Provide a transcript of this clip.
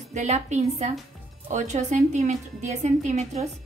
De la pinza 8 centímetros, 10 centímetros.